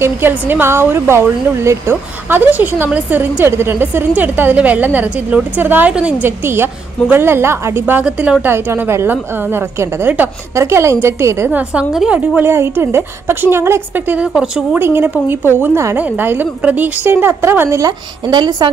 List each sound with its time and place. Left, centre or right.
0.3 s a woman's voice: right
5.9 s a woman's voice: centre
6.2 s a woman's voice: right
8.2 s a woman's voice: right
8.5 s a woman's voice: right
10.5 s a woman's voice: right
13.9 s a woman's voice: right
14.2 s a woman's voice: centre
15.0 s a woman's voice: right
17.7 s a woman's voice: right